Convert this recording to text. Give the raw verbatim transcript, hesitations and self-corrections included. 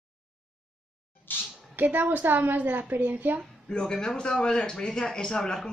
¿Qué te ha gustado más de la experiencia? Lo que me ha gustado más de la experiencia es hablar con